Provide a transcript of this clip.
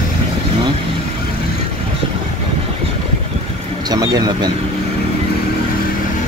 Chama gani unapenda?